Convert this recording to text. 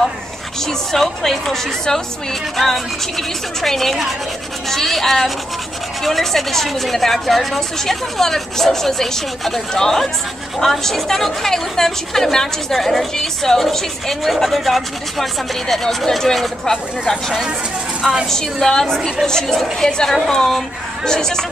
She's so playful. She's so sweet. She could use some training. The owner said that she was in the backyard most, so she has a lot of socialization with other dogs. She's done okay with them. She kind of matches their energy, so if she's in with other dogs, we just want somebody that knows what they're doing with the proper introductions. She loves people. She was with kids at her home. She's just a